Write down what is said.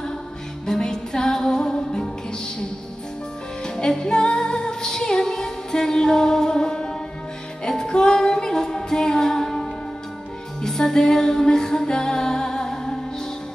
במיתר או בקשת, את נפשי אני אתן לו, את כל מילותיה יסדר מחדש.